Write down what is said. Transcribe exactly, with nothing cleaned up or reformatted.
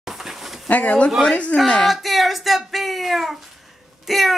Edgar, look what is in there. God, there's the bear. There.